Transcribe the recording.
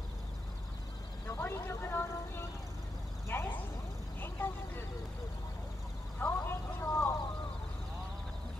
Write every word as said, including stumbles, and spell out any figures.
上り玉楼付き八重新変化菊桃源郷。